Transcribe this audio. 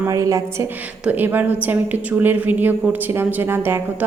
আমারই লাগছে। তো এবার হচ্ছে আমি একটু চুলের ভিডিও করছিলাম যে না দেখো তো।